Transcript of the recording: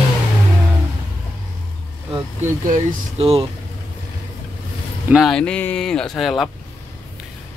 Nah, oke guys, tuh. Nah, ini nggak saya lap.